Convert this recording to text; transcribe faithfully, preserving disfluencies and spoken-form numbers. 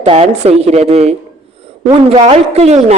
தான் செய்கிறது. உன் வாழ்க்கையில்.